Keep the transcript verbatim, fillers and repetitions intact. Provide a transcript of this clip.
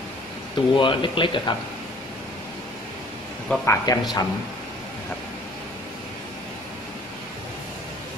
ตัวเล็กๆครับ แล้วก็ปากแก้มช้ำนะครับ